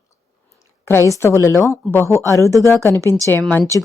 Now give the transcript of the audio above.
క్రైస్తవులలో బహు అరుదుగా కనిపించే మంచి.